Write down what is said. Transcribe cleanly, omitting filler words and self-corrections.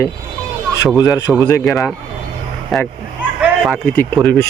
সবুজ আর সবুজে ঘেরা এক প্রাকৃতিক পরিবেশ।